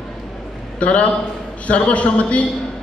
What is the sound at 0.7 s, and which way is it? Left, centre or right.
A man's voice, left.